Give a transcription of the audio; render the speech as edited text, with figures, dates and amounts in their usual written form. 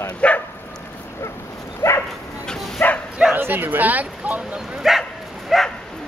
Should we look at the tag? Call the number?